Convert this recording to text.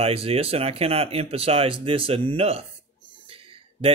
This, and I cannot emphasize this enough, that